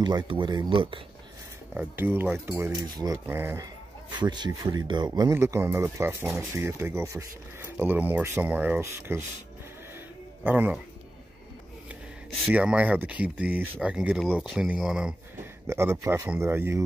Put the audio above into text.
Like the way they look. I do like the way these look, man. Pretty, pretty dope. Let me look on another platform and see if they go for a little more somewhere else, because I don't know. See, I might have to keep these. I can get a little cleaning on them. The other platform that I use.